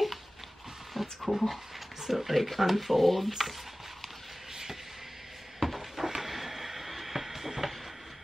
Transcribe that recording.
That's cool. So it like unfolds.